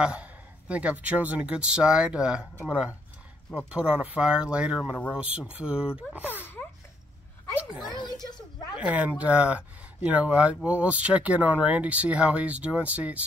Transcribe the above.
I think I've chosen a good side. I'm gonna put on a fire later. I'm gonna roast some food. What the heck? I literally just And you know, we'll check in on Randy, see how he's doing, see.